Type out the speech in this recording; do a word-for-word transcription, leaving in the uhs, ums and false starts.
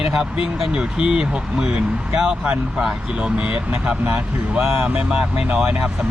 นะครับวิ่งกันอยู่ที่ หกหมื่นเก้าพัน กว่ากิโลเมตรนะครับนะถือว่าไม่มากไม่น้อยนะครับสำ